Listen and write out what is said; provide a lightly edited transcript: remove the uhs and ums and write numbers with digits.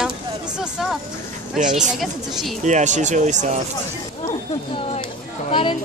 He's so soft. Or she, I guess it's a she. Yeah, she's really soft. Parang.